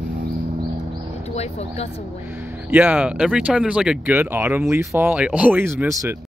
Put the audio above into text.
To wait for gusts of wind. Yeah, every time there's like a good autumn leaf fall, I always miss it.